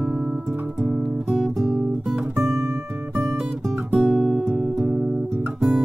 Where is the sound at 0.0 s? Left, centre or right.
Centre.